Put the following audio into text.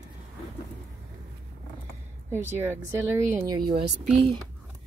There's your auxiliary and your USB.